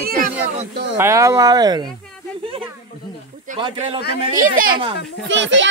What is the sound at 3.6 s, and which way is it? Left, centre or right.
Speech, right.